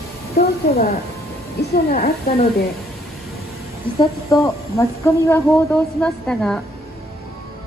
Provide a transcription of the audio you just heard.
当初は遺書があったので、自殺とマスコミは報道しましたが。